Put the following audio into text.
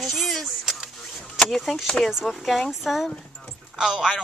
She is. Do you think she is Wolfgang's son? Oh, I don't.